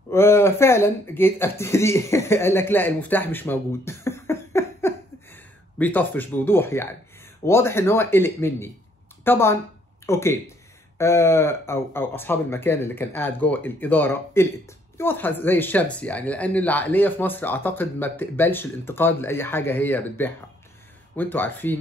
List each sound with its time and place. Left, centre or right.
0.1 s speech: centre